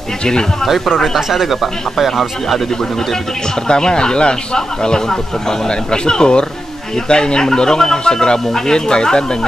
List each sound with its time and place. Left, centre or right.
0.2 s speech: left
0.9 s speech: centre
1.3 s speech: centre
3.6 s speech: left